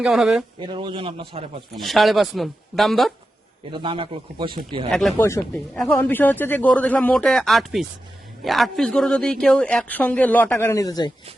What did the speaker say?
কেমন হবে? এটার ওজন আপনার 5.5 মণ। 5.5 মণ। দাম দর? এটার দাম 1,65,000। 1,65,000। এখন বিষয় হচ্ছে যে গরু দেখলাম মোটে 8 পিস। এই 8 পিস গরু যদি কেউ একসঙ্গে লট আকারে নিতে চায়,